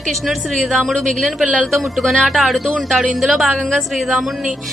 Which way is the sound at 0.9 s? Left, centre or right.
Centre.